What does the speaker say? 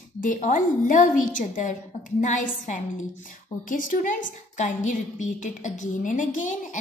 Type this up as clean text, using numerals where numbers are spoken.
They all love each other. A nice family. Okay students, kindly repeat it again and again.